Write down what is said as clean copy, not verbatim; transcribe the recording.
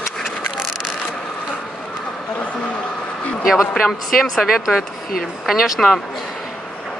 Я вот прям всем советую этот фильм. Конечно,